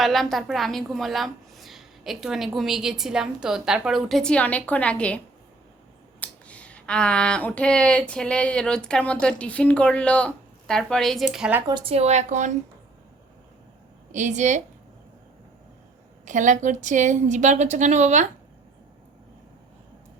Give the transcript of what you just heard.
পারলাম, তারপরে আমি ঘুমোলাম, একটুখানি ঘুমিয়ে গেছিলাম। তো তারপরে উঠেছি অনেকক্ষণ আগে। উঠে ছেলে রোজকার মতো টিফিন করলো, তারপর এই যে খেলা করছে ও এখন, এই যে খেলা করছে। জিবার করছো কেন বাবা?